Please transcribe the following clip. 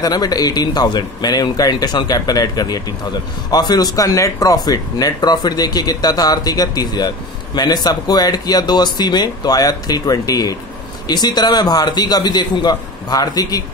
था ना बेटा 18,000, मैंने उनका interest on capital add कर दिया 18,000। और फिर उसका नेट प्रॉफिट देखिए कितना था आरती का, 30,000। मैंने सबको ऐड किया 280 में तो आया 328। इसी तरह मैं भारती का भी देखूंगा, भारती की।